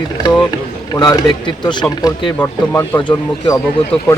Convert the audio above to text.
ওনার ব্যক্তিত্ব সম্পর্কে বর্তমান প্রজন্মকে অবগত করা।